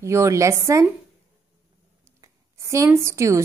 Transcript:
Your lesson since Tuesday.